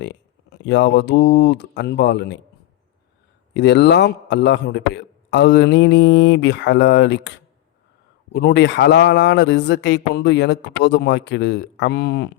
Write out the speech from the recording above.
யா வதூத் அன்பாளனே. இது எல்லாம் அல்லாஹினுடைய பெயர். அக்னினி பி ஹலாலிக், உன்னுடைய ஹலாலான ரிஸ்கை கொண்டு எனக்கு போதுமாக்கிடு. அம்.